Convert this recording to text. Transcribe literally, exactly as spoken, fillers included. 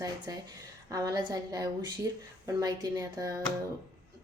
जायचं आहे. आम्हाला झालेला आहे उशीर, पण माहिती नाही आता.